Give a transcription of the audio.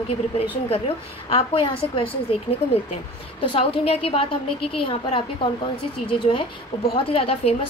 की प्रिपरेशन कर रहे हो, आपको यहाँ से क्वेश्चंस देखने को मिलते हैं। तो साउथ इंडिया की बात हमने की कि यहाँ पर आपकी कौन कौन सी चीज़ें जो हैं वो बहुत ही ज़्यादा फेमस।